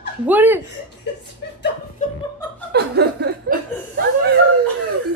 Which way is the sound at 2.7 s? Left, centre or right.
Right.